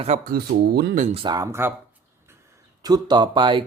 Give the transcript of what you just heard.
นะครับคือ 013 ครับ ชุดต่อไป